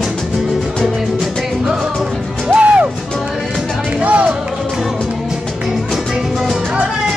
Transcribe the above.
Yo me entretengo por el camino.